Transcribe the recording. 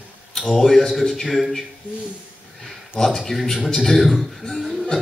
Oh yes, go to church. I like to give him something to do.